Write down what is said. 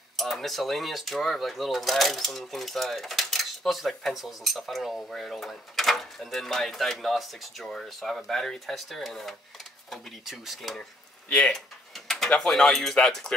Miscellaneous drawer of like little knives and things that supposed to be like pencils and stuff. I don't know where it all went. And then my diagnostics drawer. So I have a battery tester and a OBD2 scanner. Yeah, definitely not use that to clear.